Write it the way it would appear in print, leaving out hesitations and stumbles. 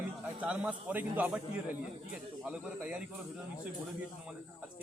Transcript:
4 মাস পরে কিন্তু আবার টিএ র্যালি আছে, ঠিক আছে? তো ভালো করে তৈয়ারি করো। ভিতরে নিশ্চয়ই বলে দিয়েছি তোমাদের আজকে।